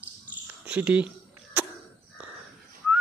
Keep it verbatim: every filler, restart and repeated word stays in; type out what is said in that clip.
City.